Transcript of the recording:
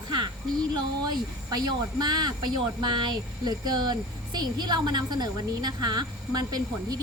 ค่ะ นี่เลยประโยชน์มากประโยชน์ไม่เหลือเกิน สิ่งที่เรามานำเสนอวันนี้นะคะ มันเป็นผลที่